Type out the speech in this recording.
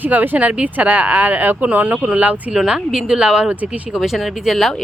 কৃষি গবেষণার বীজ ছাড়া আর কোনো অন্য কোনো লাউ ছিল না। বিন্দু লাউ আর হচ্ছে কৃষি গবেষণার বীজের লাউ।